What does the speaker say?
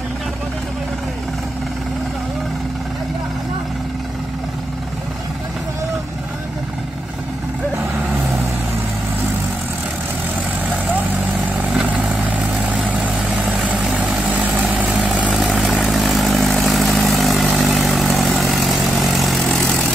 (no speech)